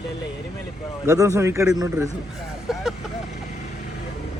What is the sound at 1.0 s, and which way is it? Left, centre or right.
A man's voice, centre.